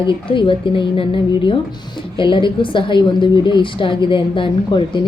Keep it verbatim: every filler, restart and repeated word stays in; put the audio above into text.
ಆಗಿತ್ತು ಇವತ್ತಿನ ಈ ನನ್ನ ವಿಡಿಯೋ. ಎಲ್ಲರಿಗೂ ಸಹ ಈ ಒಂದು ವಿಡಿಯೋ ಇಷ್ಟ ಆಗಿದೆ ಅಂತ ಅಂದ್ಕೊಳ್ತೀನಿ.